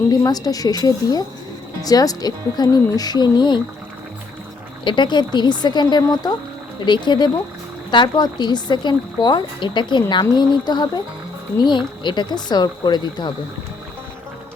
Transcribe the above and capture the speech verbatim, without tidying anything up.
চিংড়ি মাছটা শেষে দিয়ে জাস্ট একটুখানি মিশিয়ে নিয়েই এটাকে তিরিশ সেকেন্ডের মতো রেখে দেব। তারপর তিরিশ সেকেন্ড পর এটাকে নামিয়ে নিতে হবে, নিয়ে এটাকে সার্ভ করে দিতে হবে।